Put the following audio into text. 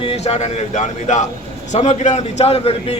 చేశారనే దాని మీద సమగ్ర విచారణ జరిపి.